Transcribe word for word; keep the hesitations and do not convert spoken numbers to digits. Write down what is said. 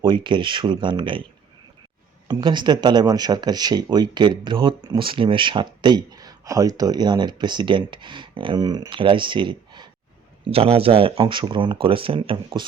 ঐক্যের সুরগান গাই। আফগানিস্তান তালেবান সরকার সেই ঐক্যের বৃহৎ মুসলিমের স্বার্থেই হয়তো ইরানের প্রেসিডেন্ট রাইসির জানাজায় অংশগ্রহণ করেছেন এবং।